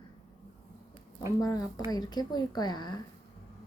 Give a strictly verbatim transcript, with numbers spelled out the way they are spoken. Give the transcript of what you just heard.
엄마랑 아빠가 이렇게 보일 거야.